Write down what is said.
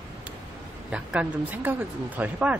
약간 좀 생각을 좀 더 해봐야.